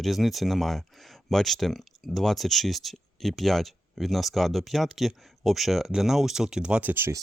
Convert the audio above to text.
Різниці немає. Бачите, 26,5 від носка до п'ятки, обща длина устілки 26.